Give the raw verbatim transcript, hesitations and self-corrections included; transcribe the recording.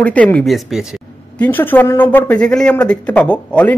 কুড়িতে এমবিবিএস পেয়েছে। তিনশো চুয়ান্ন নম্বর পেজে গেলেই আমরা দেখতে পাবো অল।